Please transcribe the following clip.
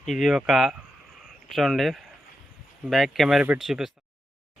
ఇది ఒక చూడండి, బ్యాక్ కెమెరా పెట్టి చూపిస్తాను.